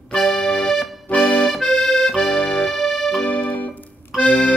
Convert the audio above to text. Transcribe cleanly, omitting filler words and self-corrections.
(no speech)